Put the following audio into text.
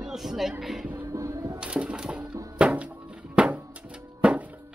Little snake.